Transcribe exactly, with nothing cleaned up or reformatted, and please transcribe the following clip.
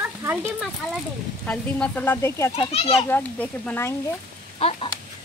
हल्दी मसाला देंगे, हल्दी मसाला दे के अच्छा से प्याज व्याज दे के बनाएंगे।